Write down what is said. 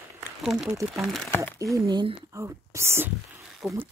Kung pwede pang kainin. Oops. Pumuti.